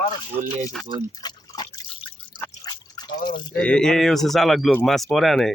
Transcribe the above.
এ হচ্ছে চালাক লোক, মাছ পরে আনে।